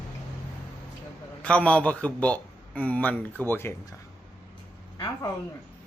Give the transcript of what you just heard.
ข้าวเมาบ่คือบ่ มันคือบ่แข็งซะ เอ้า เขา